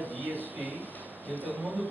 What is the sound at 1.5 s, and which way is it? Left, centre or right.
Speech, right.